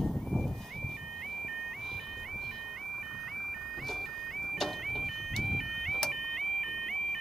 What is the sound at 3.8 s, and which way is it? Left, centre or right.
Vehicle, centre.